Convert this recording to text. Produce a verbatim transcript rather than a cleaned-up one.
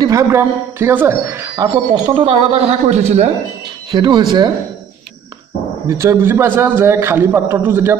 Five গ্ৰাম, ঠিক আছে। আকৌ প্ৰশ্নটোত আৰু এটা কথা কৈ থৈছিলে, সেইটো হৈছে, নিশ্চয় বুজি পাইছে যে খালী পাত্ৰটো যেতিয়া।